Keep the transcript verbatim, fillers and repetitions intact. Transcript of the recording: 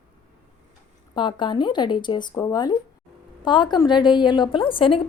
పాకాన్ని రెడీ చేసుకోవాలి. పాకం రెడీ అయ్యే లోపల శనగ.